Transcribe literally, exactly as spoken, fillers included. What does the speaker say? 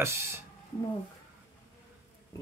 মুখ।